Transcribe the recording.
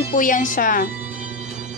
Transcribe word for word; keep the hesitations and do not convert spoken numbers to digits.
Po yan siya.